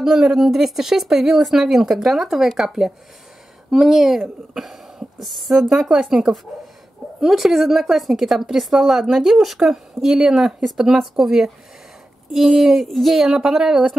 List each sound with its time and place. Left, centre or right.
0.0 s a woman's voice: centre
5.6 s a woman's voice: centre
13.3 s a woman's voice: centre